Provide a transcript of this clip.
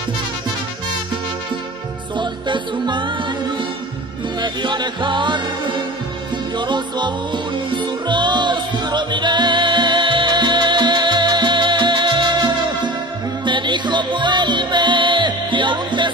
Solté su mano, me vio alejarme, lloroso aún su rostro miré. Me dijo: vuelve, que aún te